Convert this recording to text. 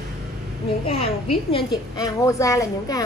Những cái hàng VIP nha anh chị. Hàng Hoja là những cái hàng.